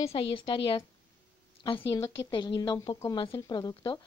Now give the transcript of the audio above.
Ahí estarías haciendo que te rinda un poco más el producto.